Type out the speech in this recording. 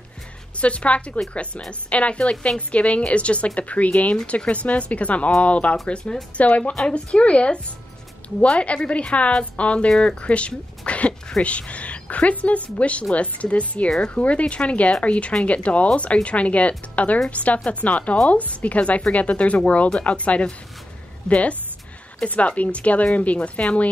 So it's practically Christmas. And I feel like Thanksgiving is just like the pregame to Christmas because I'm all about Christmas. So I was curious what everybody has on their Christmas wish list this year. Who are they trying to get? Are you trying to get dolls? Are you trying to get other stuff that's not dolls? Because I forget that there's a world outside of this. It's about being together and being with family.